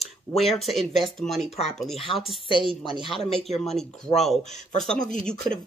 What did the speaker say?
Where to invest money properly, how to save money, how to make your money grow. For some of you, you could have